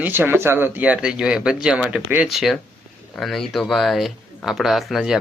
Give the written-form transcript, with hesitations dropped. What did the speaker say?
નીચે મસાલો તૈયાર થઈ ગયો છે ભજીયા માટે પેચ છે. અને એ તો ભાઈ આપણા હાથના જે.